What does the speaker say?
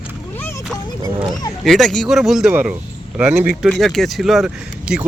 ভুলে গেছি, অনেকদিন হয়ে গেল। এটা কি করে ভুলতে পারো? রানী ভিক্টোরিয়া কে ছিল আর কি?